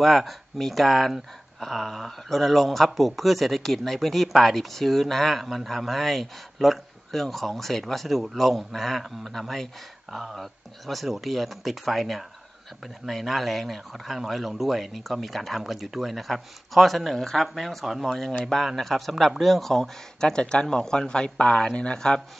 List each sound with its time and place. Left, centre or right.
0.0 s speech: centre